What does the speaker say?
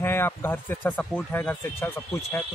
हैं, आप घर से अच्छा सपोर्ट है, घर से अच्छा सब कुछ है, तो।